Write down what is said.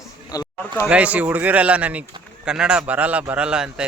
Guys, ಈ ಹುಡುಗರೆಲ್ಲ ನನಗೆ ಕನ್ನಡ ಬರಲ್ಲ ಬರಲ್ಲ ಅಂತ.